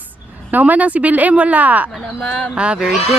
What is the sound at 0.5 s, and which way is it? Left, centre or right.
A woman's voice, right.